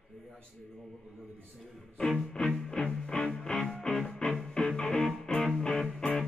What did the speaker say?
That you actually know what we're going to be singing.